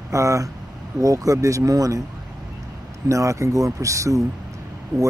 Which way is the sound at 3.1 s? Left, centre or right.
Right.